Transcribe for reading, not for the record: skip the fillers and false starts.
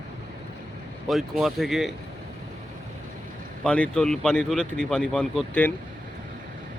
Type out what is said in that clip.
ওই কুয়া থেকে পানি তুলে তিনি পানি পান করতেন।